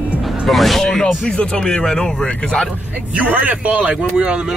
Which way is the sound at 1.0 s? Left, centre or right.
Centre.